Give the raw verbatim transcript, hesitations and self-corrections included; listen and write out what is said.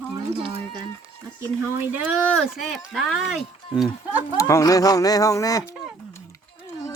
หอยกัน มากินหอยเด้อแซ่บได้ อืม ห้องนี้ห้องนี้ห้องนี้.